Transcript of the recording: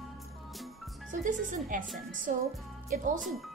So this is an essence. So it also